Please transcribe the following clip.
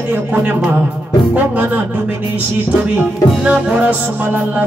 De ko ne ma ko n kana dumuni si tobi n'a bɔra sumala la.